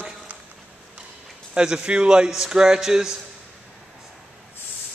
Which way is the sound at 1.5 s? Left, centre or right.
Centre.